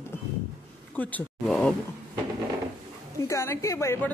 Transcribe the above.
కూర్చో బాబు. ఇంకా వెనక్కి భయపడ.